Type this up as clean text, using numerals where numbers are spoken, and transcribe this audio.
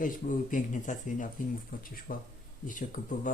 Kiedyś były piękne czasy, na filmów się szło i się kupowało.